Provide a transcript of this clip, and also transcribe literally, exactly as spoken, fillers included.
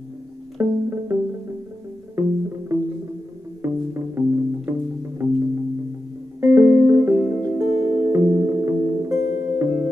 (no speech)